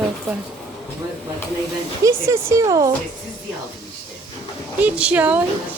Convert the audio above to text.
Bak bak. Ama makineyi ben Hiç sesi yok. Sessiz diye aldım işte. Hiç ya.